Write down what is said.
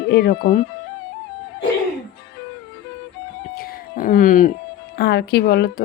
এরকম। আর কি বলতো?